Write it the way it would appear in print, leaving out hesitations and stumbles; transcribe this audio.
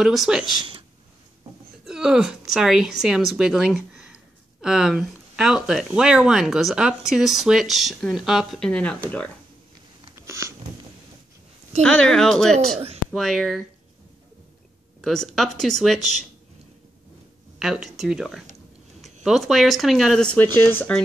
To a switch. Oh, sorry, Sam's wiggling. Outlet. Wire one goes up to the switch, and then up, and then out the door. Other outlet wire goes up to switch, out through door. Both wires coming out of the switches are